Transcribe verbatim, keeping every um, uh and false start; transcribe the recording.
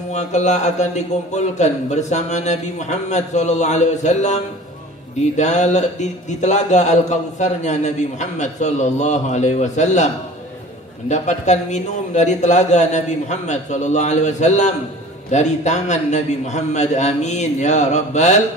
Semua kelak akan dikumpulkan bersama Nabi Muhammad sallallahu alaihi wasallam di dalam di, di telaga Al-Kautsarnya Nabi Muhammad sallallahu alaihi wasallam, mendapatkan minum dari telaga Nabi Muhammad sallallahu alaihi wasallam, dari tangan Nabi Muhammad. Amin ya rabbal.